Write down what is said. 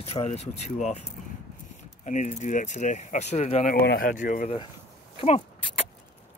Try this with two off. I need to do that today. I should have done it when I had you over there. Come on.